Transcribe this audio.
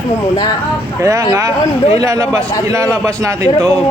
Mo muna. Kaya nga, ilalabas natin to.